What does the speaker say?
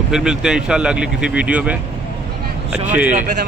फिर मिलते हैं इंशाअल्लाह अगली किसी वीडियो में अच्छे।